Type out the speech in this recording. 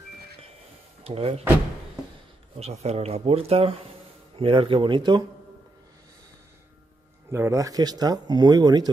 A ver, vamos a cerrar la puerta. Mirad qué bonito. La verdad es que está muy bonito.